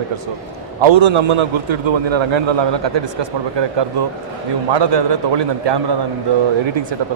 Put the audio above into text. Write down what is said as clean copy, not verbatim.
Makers. ಅವರು ನಮ್ಮನ್ನು ಗುರ್ತಿಡ್ದು ಒಂದಿನ ರಂಗಾಯಣದಲ್ಲಿ ನಾವೆಲ್ಲ ಕತೆ ಡಿಸ್ಕಸ್ ಮಾಡ್ಬೇಕಾದ್ರೆ ಕರೆದು, ನೀವು ಮಾಡೋದೇ ಆದರೆ ತೊಗೊಳ್ಳಿ ನನ್ನ ಕ್ಯಾಮ್ರಾ, ನಂದು ಎಡಿಟಿಂಗ್ ಸೆಟಪ್.